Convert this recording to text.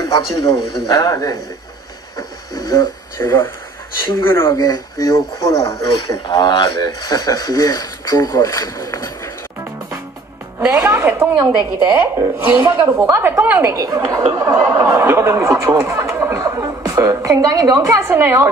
박진도 선생님. 아, 네. 그래서 제가 친근하게 이 코너 이렇게. 아, 네. 그게 좋을 것 같아요. 내가 대통령 되기 대 윤석열 후보가 대통령 되기. 내가 되는 게 좋죠. 네. 굉장히 명쾌하시네요.